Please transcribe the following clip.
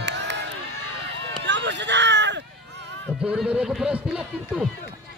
ଜୋର ମାରିବାକୁ ପ୍ରୟାସ ଥିଲା, କିନ୍ତୁ।